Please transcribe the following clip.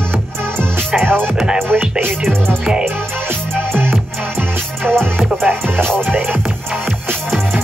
I hope and I wish that you're doing okay. I want to go back to the old days.